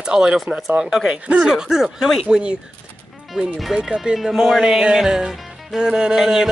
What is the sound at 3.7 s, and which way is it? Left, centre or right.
Music, centre.